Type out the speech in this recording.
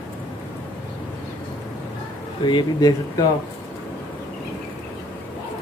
तो ये भी देख सकते हो आप।